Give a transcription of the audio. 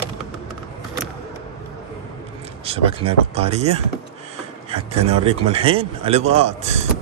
شبكنا البطارية حتى نوريكم الحين الإضاءات.